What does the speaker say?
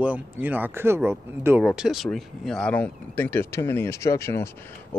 Well, you know, I could do a rotisserie. You know, I don't think there's too many instructionals.